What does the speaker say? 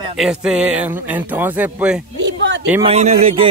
Entonces, pues, imagínense que.